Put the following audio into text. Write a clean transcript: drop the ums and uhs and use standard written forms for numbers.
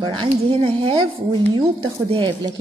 عندي هنا have وال you بتاخد have، لكن.